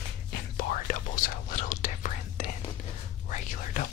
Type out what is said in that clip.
And bar doubles are a little different than regular doubles.